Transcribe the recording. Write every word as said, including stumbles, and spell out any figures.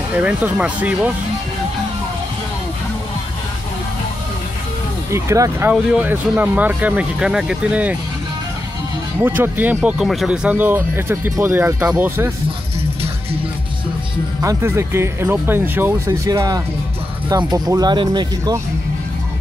Eventos masivos. Y Crack Audio es una marca mexicana que tiene mucho tiempo comercializando este tipo de altavoces. Antes de que el Open Show se hiciera tan popular en México.